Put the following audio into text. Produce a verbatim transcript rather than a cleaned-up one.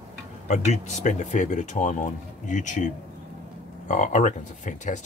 I do spend a fair bit of time on YouTube. I reckon it's a fantastic